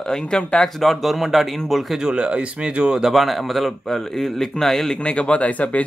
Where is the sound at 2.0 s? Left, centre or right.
Right.